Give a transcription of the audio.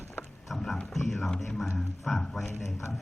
สำหรับที่เราได้มาฝากไว้ในพระ